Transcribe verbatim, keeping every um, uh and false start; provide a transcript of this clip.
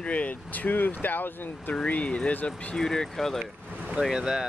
two thousand three. It is a pewter color. Look at that.